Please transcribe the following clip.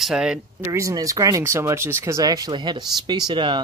Side, the reason it's grinding so much is because I actually had to space it out.